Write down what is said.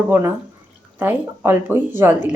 না, তাই অল্পই জল দিলাম।